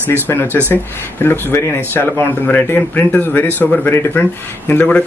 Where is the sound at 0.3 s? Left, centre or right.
Left.